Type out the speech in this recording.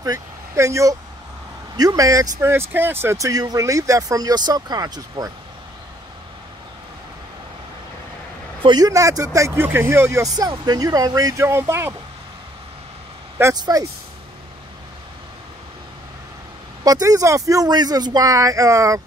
Then you may experience cancer until you relieve that from your subconscious brain. For you not to think you can heal yourself, then you don't read your own Bible. That's faith. But these are a few reasons why